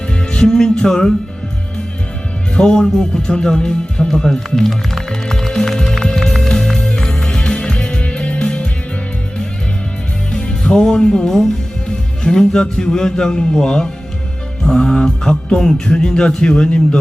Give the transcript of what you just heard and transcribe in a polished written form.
신민철 서원구 구청장님 참석하셨습니다. 서원구 주민자치위원장님과 각동 주민자치위원님들.